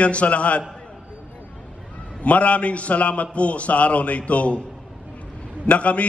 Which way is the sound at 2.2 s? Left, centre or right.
Left.